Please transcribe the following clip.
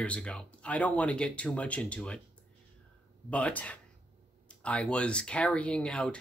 Years ago. I don't want to get too much into it, but I was carrying out